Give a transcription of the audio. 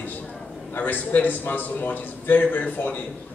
I respect this man so much. He's very, very funny.